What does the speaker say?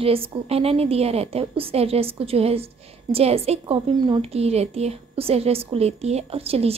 Address को एना ने दिया रहता है, उस एड्रेस को जो है जैस एक कॉपी में नोट की रहती है, उस एड्रेस को लेती है और चली।